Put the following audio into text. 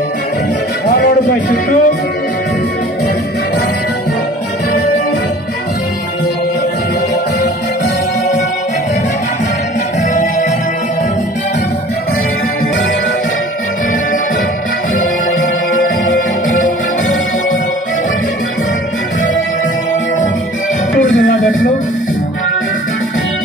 Followed by Chittoor. జిల్లా జట్లు.